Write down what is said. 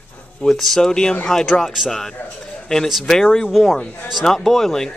with sodium hydroxide, and it's very warm. It's not boiling,